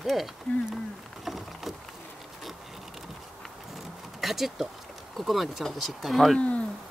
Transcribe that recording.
で、カチッとここまでちゃんとしっかり。はい。